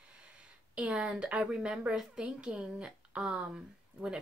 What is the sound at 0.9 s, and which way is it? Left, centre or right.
Speech, centre.